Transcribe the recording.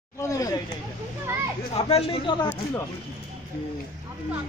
Apple নিয়ে চলো 1 kilo.